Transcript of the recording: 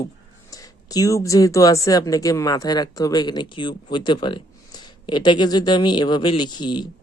Cube যেহেতু আছে, আপনাকে মাথায় রাখতে হবে এখানে কিউব হইতে পারে। এটাকে যদি আমি এভাবে লিখি।